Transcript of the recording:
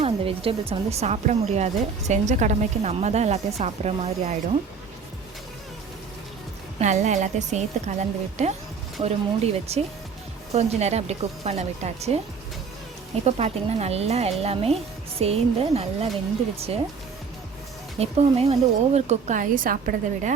அந்த வெஜிடபிள்ஸை வந்து சாப்பிட முடியாது. செஞ்ச கடமைக்கு நம்ம தான் எல்லாத்தையும் சாப்பிட்ற மாதிரி ஆகிடும். நல்லா எல்லாத்தையும் சேர்த்து கலந்து விட்டு ஒரு மூடி வச்சு கொஞ்ச நேரம் அப்படியே குக் பண்ண விட்டாச்சு. இப்போ பார்த்திங்கன்னா நல்லா எல்லாமே சேர்ந்து நல்லா வெந்துடுச்சு. எப்போவுமே வந்து ஓவர் குக் ஆகி சாப்பிட்றத விட